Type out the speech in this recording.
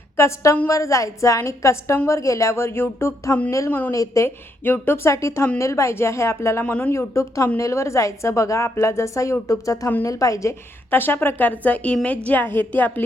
कस्टमवर जायचं आणि कस्टमवर गेल्यावर यूट्यूब थंबनेल म्हणून येते. यूट्यूबसाठी थंबनेल पाहिजे आहे आपल्याला, म्हणून यूट्यूब थंबनेलवर जायचं. बघा, आपला जसा यूट्यूबचा थंबनेल पाहिजे तशा प्रकारचं इमेज जी आहे ती आपली.